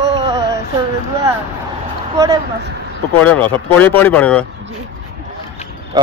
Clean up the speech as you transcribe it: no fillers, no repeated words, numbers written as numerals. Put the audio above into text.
او، سر، پکوڑے بناساں۔ پکوڑے بناساں۔ پکوڑے پانی پانے ہوئے؟ جی۔